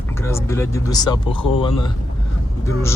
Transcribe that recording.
Якраз біля дідуся похована дружина.